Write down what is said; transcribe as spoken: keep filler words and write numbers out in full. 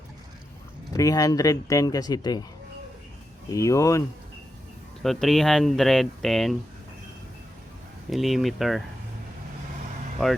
three hundred ten kasi ito eh. Yun. So, three hundred ten millimeter or